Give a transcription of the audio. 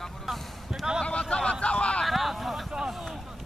Cała, cała, cała!